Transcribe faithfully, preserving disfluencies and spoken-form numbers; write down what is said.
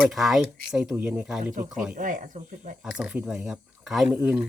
ไว้ขายใส่ตู้เย็นไว้ขายหรือไปคอย ไว้เอาส่งฟิตไว้ อาส่งฟิตไว้ครับ ขายมืออื่น